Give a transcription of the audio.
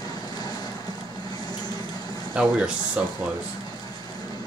Oh, we are so close.